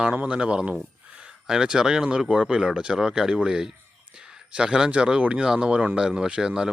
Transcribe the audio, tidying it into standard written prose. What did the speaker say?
കാണുമ്പോൾ തന്നെ പറന്നു പോകും. അതിന്റെ ചിറകിനൊന്നും ഒരു കുഴപ്പമില്ല കേട്ടോ. ചിറകൊക്കെ അടിപൊളിയായി. ശകലം ചിറക് ഒടിഞ്ഞു താന്ന പോലെ ഉണ്ടായിരുന്നു. പക്ഷേ എന്നാലും.